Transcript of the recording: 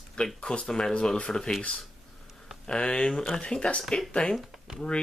Like custom made as well for the piece. And I think that's it then.